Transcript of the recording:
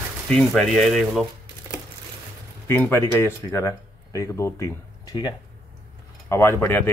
3 पैरी है, ये देख लो, 3 पैरी का ये स्पीकर है, 1 2 3, ठीक है। आवाज़ बढ़िया दे।